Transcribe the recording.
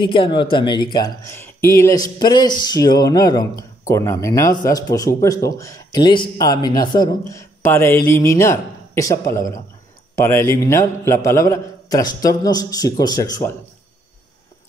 Norteamericana. Y les presionaron, con amenazas, por supuesto, les amenazaron para eliminar esa palabra, para eliminar la palabra trastornos psicosexual.